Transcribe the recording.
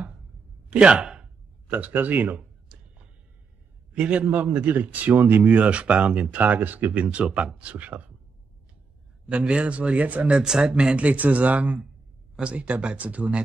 Ja, das Casino. Wir werden morgen der Direktion die Mühe ersparen, den Tagesgewinn zur Bank zu schaffen. Dann wäre es wohl jetzt an der Zeit, mir endlich zu sagen, was ich dabei zu tun hätte.